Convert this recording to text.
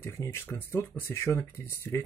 Технического института, посвященный 50-летию.